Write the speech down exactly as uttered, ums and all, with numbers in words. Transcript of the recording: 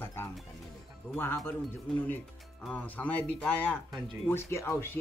काम करने लगा। तो वहाँ पर उन्होंने समय बिताया। हाँ जी। उसके अवशेष।